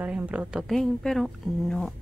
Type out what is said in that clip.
En productos Game, pero no.